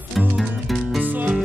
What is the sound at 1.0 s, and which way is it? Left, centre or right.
Music, right.